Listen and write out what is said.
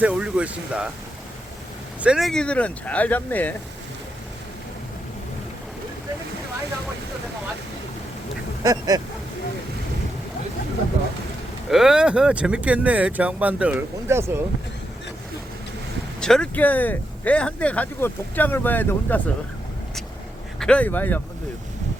올리고 있습니다. 새내기들은 잘 잡네. 어허, 재밌겠네. 저 양반들 혼자서 저렇게 배 한 대 가지고 독장을 봐야 돼, 혼자서. 그래야 많이 잡는 거예요.